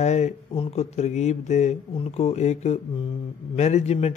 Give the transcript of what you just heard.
उनको तरगीब दे, उनको एक मैनेजमेंट।